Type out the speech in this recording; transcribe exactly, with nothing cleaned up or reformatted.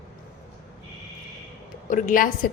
ஒரு கிளாஸ்.